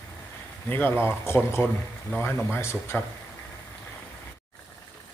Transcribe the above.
นี่ก็รอคนๆรอให้หน่อไม้สุกครับ